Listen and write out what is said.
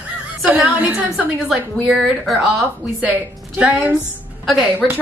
So now anytime something is like weird or off, we say, James. Okay, we're